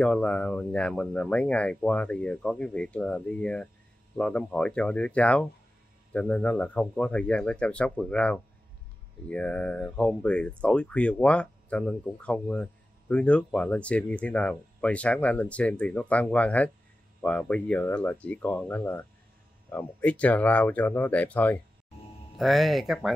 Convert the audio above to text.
Do là nhà mình mấy ngày qua thì có cái việc là đi lo đám hỏi cho đứa cháu, cho nên nó là không có thời gian để chăm sóc vườn rau. Thì hôm về tối khuya quá cho nên cũng không tưới nước và lên xem như thế nào. Quay sáng ra lên xem thì nó tan quang hết, và bây giờ là chỉ còn là một ít rau cho nó đẹp thôi. Đây các bạn.